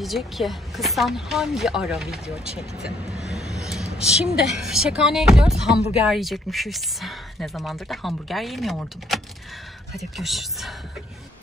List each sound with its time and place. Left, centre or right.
0.0 s a woman's voice: centre